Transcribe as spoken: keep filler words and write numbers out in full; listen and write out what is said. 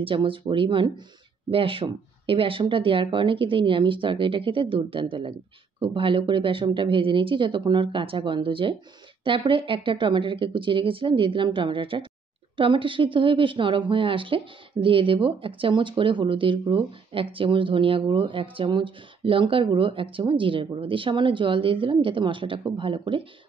চামচ পরিমাণ বেসন। এই বেসনটা দেওয়ার কারণে কিন্তু এই নিরামিষ তরকারিটা খেতে দুর্দান্ত লাগবে। খুব ভালো করে বেসনটা ভেজে নিয়েছি যতক্ষণ ওর কাঁচা গন্ধ যায়। তারপরে একটা টমেটোকে কুচিয়ে রেখেছিলাম, দিয়ে দিলাম টমেটোটা। টমেটো সিদ্ধ হয়ে বেশ নরম হয়ে আসলে দিয়ে দেবো এক চামচ করে হলুদের গুঁড়ো, এক চামচ ধনিয়া গুঁড়ো, এক চামচ লঙ্কার গুঁড়ো, এক চামচ জিরের গুঁড়ো। দিয়ে সামান্য জল দিয়ে দিলাম যাতে মশলাটা খুব ভালো করে